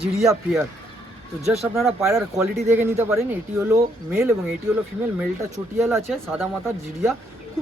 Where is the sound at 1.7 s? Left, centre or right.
Centre.